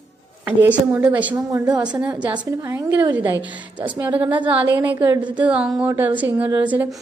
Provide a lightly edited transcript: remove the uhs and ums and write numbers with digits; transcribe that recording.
ദേഷ്യം കൊണ്ട് വിഷമം കൊണ്ട് അവസാനം ജാസ്മിന് ഭയങ്കര ഒരിതായി. ജാസ്മിൻ അവിടെ കിടന്ന തലയിണയൊക്കെ എടുത്തിട്ട് അങ്ങോട്ട് എറിച്ച് ഇങ്ങോട്ട് എറിച്ചിട്ട്.